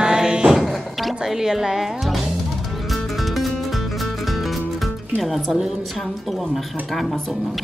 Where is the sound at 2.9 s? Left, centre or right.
Centre.